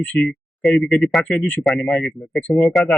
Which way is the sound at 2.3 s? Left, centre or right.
Centre.